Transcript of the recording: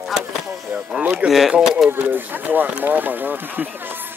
And look at the colt over there. She's wanting mama, huh?